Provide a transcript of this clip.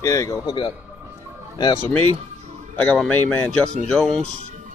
Yeah, there you go. Hook it up. And as for me, I got my main man, Justin Jones.